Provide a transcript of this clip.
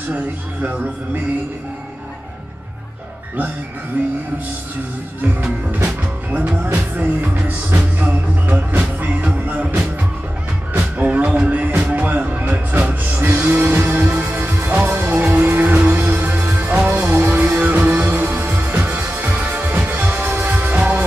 Take care of me like we used to do. When my fingers numb, I can feel them, or only when they touch you. Oh, you, oh, you. Oh.